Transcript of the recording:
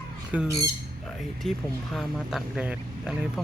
คือไอ้ที่ผมพามาตากแดดอะไรพวก